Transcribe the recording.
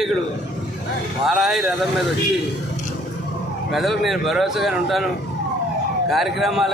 వారాహి రథం మీద వచ్చి ప్రజలకు నేను భరోసాగానే ఉంటాను, కార్యక్రమాలు.